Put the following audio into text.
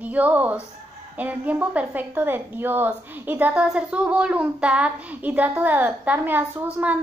Dios, en el tiempo perfecto de Dios, y trato de hacer su voluntad y trato de adaptarme a sus mandamientos.